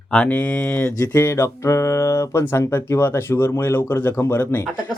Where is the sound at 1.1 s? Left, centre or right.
Left.